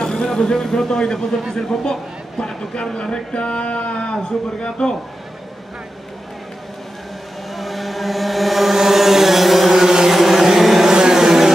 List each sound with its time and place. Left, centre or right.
0.0 s a man's voice: centre
7.5 s vehicle: centre
10.1 s a sound: centre
10.9 s vehicle: centre